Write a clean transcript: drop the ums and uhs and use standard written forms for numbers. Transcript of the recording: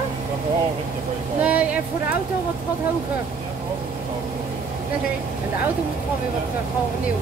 Dat verhoog ik je voor je. Nee, en voor de auto wat hoger. Ja, verhoog ik het ook voor je. Nee, en de auto moet gewoon weer wat gewoon nieuw.